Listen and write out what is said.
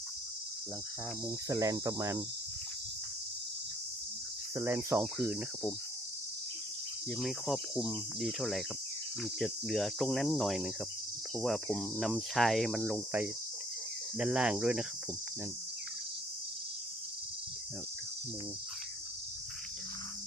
หลังคามุงสแลนประมาณสแลนสองผืนนะครับผม ยังไม่ครอบคลุมดีเท่าไหร่ครับ มันจะเหลือตรงนั้นหน่อยนึงครับ เพราะว่าผมนำชายมันลงไปด้านล่างด้วยนะครับผมนั่นครับมุง